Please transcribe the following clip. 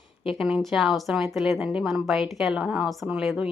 ఇక నుంచి అవసరం అయితే లేదండి. మనం బయటికి వెళ్ళాలని అవసరం లేదు.